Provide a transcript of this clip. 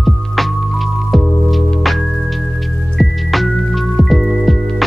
(no speech)